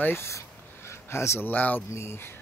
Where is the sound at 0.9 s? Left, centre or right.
Left.